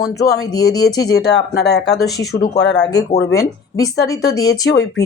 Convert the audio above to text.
মন্ত্র আমি দিয়ে দিয়েছি, যেটা আপনারা একাদশী শুরু করার আগে করবেন, বিস্তারিত দিয়েছি ওই।